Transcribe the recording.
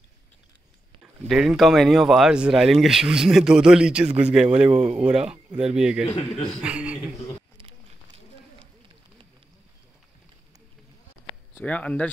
Didn't come any of ours. Rylin के shoes में दो दो लीचेस घुस गए। बोले वो रहा, उधर भी एक है। सो यहाँ अंदर।